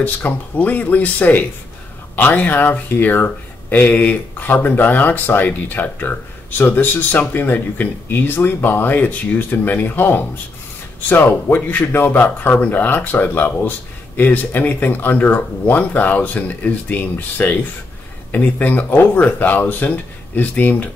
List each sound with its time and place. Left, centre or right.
0.0 s speech: left
11.4 s speech: left